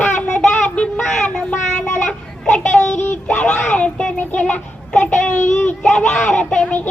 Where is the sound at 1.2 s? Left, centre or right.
Centre.